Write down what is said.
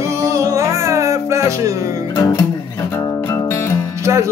Light flashing.